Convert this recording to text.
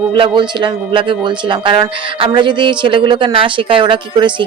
বুবলা বলছিলাম, আমি বুবলাকে বলছিলাম, কারণ আমরা যদি ছেলেগুলোকে না শেখাই ওরা কি করে শিখবে।